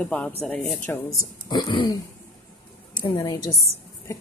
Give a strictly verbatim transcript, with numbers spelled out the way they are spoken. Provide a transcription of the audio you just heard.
The bobs that I had chose. And then I just picked.